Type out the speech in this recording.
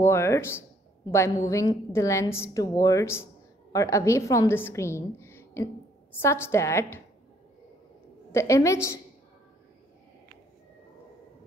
Towards by moving the lens towards or away from the screen such that the image.